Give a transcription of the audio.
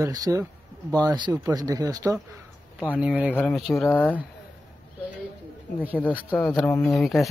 से बाहर से ऊपर से देखिए दोस्तों, पानी मेरे घर में चू रहा है। देखिए दोस्तों, उधर मम्मी अभी कैसे।